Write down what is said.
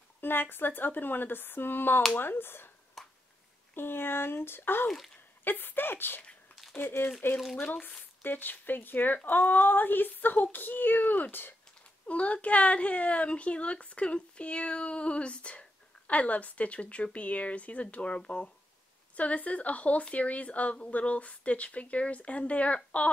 Next, let's open one of the small ones. And, oh, it's Stitch! It is a little Stitch figure. Oh, he's so cute! Look at him! He looks confused. I love Stitch with droopy ears. He's adorable. So this is a whole series of little Stitch figures, and they are all